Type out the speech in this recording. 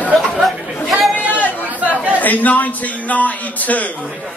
Carry on, you fucker! In 1992,